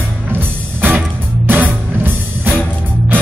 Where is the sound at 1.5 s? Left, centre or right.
Right.